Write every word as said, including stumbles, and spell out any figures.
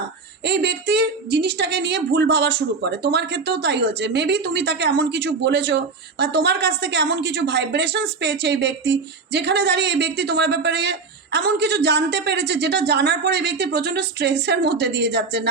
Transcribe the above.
এই ব্যক্তি জিনিসটাকে নিয়ে ভুল ভাবা শুরু করে। তোমার ক্ষেত্রেও তাই হয়েছে। মেবি তুমি তাকে এমন কিছু বলেছো বা তোমার কাছ থেকে এমন কিছু ভাইব্রেশনস পেয়েছে এই ব্যক্তি, যেখানে দাঁড়িয়ে এই ব্যক্তি তোমার ব্যাপারে এমন কিছু জানতে পেরেছে, যেটা জানার পরে এই ব্যক্তি প্রচণ্ড স্ট্রেসের মধ্যে দিয়ে যাচ্ছে।